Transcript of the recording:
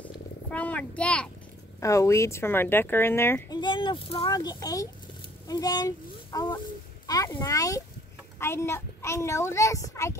From our deck. Oh, weeds from our deck are in there? And then the frog ate. And then at night, I noticed.